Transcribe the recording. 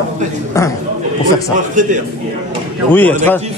Pour faire ça. Pour un retraité, hein. Oui, être.